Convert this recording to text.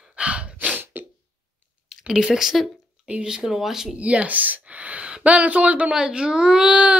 Can you fix it? Are you just gonna watch me? Yes. Man, it's always been my dream.